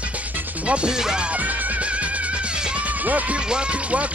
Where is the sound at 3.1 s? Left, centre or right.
Right.